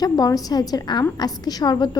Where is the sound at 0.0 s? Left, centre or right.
Left.